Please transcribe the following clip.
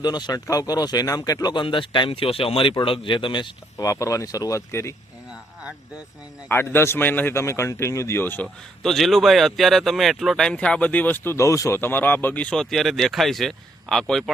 નો છંટકાવ કરો છો, એના આમ કેટલોક અંદાજ ટાઈમ થયો છે અમારી પ્રોડક્ટ જે તમે વાપરવાની શરૂઆત કરી? એના 8-10 મહિના. 8-10 મહિનાથી તમે કન્ટિન્યુ દો છો. તો જીલુભાઈ, અત્યારે તમે એટલો ટાઈમથી આ બધી વસ્તુ દો છો, તમારો આ બગીચો અત્યારે દેખાય છે, આ કોઈ પણ.